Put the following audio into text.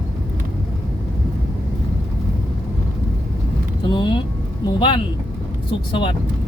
ถนนหมู่บ้าน สุขสวัสดิ์